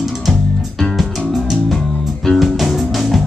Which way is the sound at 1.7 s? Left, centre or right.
Centre.